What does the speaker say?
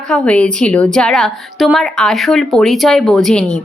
হয়েছিল, যারা তোমার আসল পরিচয় বোঝেনি।